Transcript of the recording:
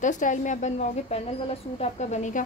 Style में आप बनवाओगे, panel वाला सूट आपका बनेगा।